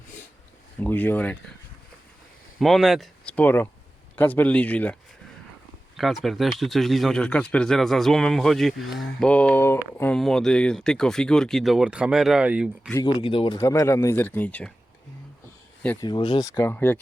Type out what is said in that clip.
Guziorek. Monet sporo. Kacper licz ile. Kacper też tu coś liznął, chociaż Kacper zaraz za złomem chodzi, bo on młody tylko figurki do Warhammera i figurki do Warhammera, no i zerknijcie. Jakieś łożyska,